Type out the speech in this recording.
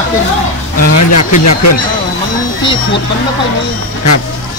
ยากขึ้นยากขึ้น มันที่ขุดมันไม่ค่อยมี ครับ